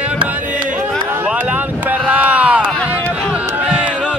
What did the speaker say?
Walang pera!